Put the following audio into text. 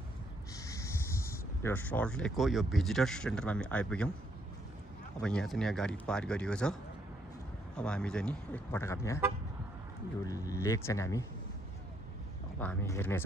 यो सल्ट लेकको यो visitor सेन्टरमा हामी आइपुग्यौँ। अब यहाँ चाहिँ यहाँ गाडी पार्क गरिएको छ। अब हामी चाहिँ नि एकपटक हामी यहाँ यो लेक चाहिँ हामी अब हामी हेर्नेछौँ।